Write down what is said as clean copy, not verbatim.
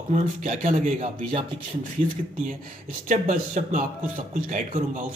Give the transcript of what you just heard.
Documents क्या क्या लगेगा, visa application fees कितनी है, step by step मैं आपको सब कुछ गाइड करूंगा।